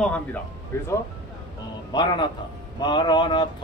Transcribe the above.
합니다. 그래서 마라나타, 마라나타.